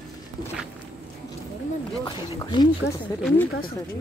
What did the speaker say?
Uñi kasan, uñi kasan.